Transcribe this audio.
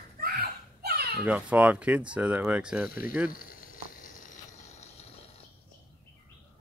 We've got 5 kids, so that works out pretty good.